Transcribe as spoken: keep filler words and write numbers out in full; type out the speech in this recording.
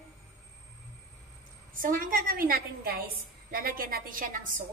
So, ang gagawin natin guys, lalagyan natin siya ng salt.